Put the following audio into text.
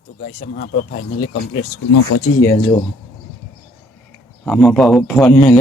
તો ગાઈસ, અમે આપણે ફાઇનલી કમ્પ્લીટ સ્કૂલમાં પહોંચી ગયા. જો, આમાં પાછો ફોન મેં.